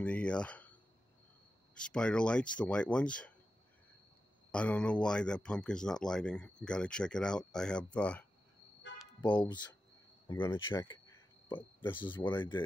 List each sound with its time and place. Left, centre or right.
0.0 s speech: centre
1.8 s speech: centre
4.5 s speech: centre
9.3 s speech: centre